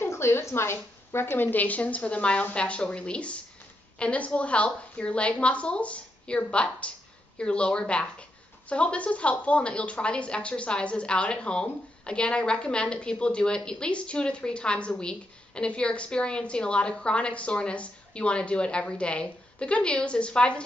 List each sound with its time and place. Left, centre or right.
0.0 s a woman's voice: left